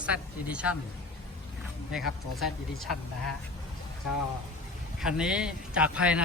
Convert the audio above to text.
Z Edition นี่ครับตัว Z Edition นะฮะ ก็ คันนี้จากภายใน